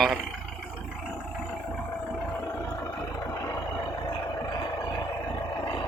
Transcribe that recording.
ครับ